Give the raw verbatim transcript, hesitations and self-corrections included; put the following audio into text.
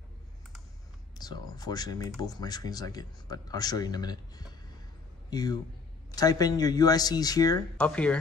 So unfortunately, I made both my screens like it, but I'll show you in a minute. You type in your U I Cs here, up here.